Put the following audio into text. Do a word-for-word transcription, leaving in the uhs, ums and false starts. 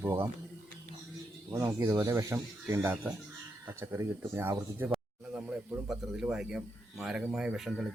പോകാം. അപ്പോൾ നമുക്ക് ഇതുപോലെ വിഷം തീണ്ടാത്ത പച്ചക്കറി കിട്ടും. ഞാൻ ആവർത്തിച്ച് നമ്മൾ എപ്പോഴും പത്രത്തിൽ വായിക്കാം, മാരകമായ വിഷം തളിച്ച്.